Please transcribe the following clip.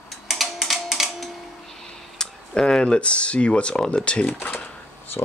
And let's see what's on the tape. So